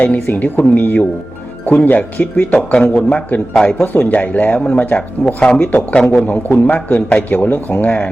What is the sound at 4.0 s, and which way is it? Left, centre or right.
A man's voice, left.